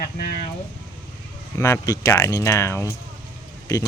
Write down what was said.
อยากหนาว มาปีกายนี่หนาว ปี